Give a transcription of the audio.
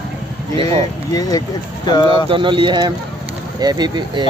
ये एक हम लोग दोनों लिए हैं AVP।